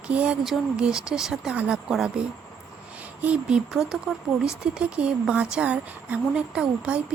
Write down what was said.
কে একজন গেস্টের সাথে আলাপ করাবে। এই বিব্রতকর পরিস্থিতি থেকে বাঁচার এমন একটা উপায়।